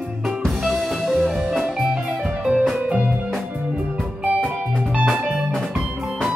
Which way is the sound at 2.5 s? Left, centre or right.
Right.